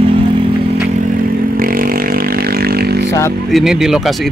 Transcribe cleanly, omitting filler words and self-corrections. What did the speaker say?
Saat ini di lokasi